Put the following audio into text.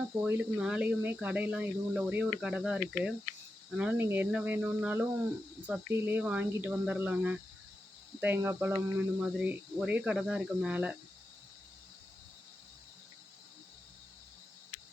கோயிலுக்கு மேலேயுமே கடையெல்லாம் எதுவும் இல்லை, ஒரே ஒரு கடை தான் இருக்குது. அதனால் நீங்கள் என்ன வேணும்னாலும் சத்தியிலே வாங்கிட்டு வந்துடலாங்க. தேங்காய் பழம் இந்த மாதிரி ஒரே கடை தான் இருக்குது மேலே.